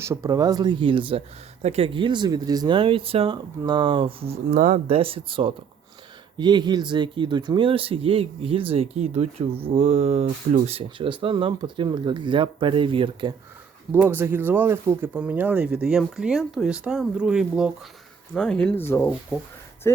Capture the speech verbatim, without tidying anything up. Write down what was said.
Щоб привезли гільзи, так як гільзи відрізняються на, на десять соток. Є гільзи, які йдуть в мінусі, є гільзи, які йдуть в плюсі. Через те нам потрібно для, для перевірки. Блок загільзували, втулки поміняли, віддаємо клієнту і ставимо другий блок на гільзовку. Це